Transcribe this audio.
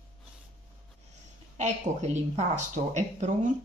Ecco che l'impasto è pronto.